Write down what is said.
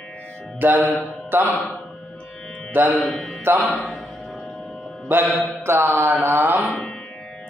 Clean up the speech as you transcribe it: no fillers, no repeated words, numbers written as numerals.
Dantam Dantam Bhaktanam.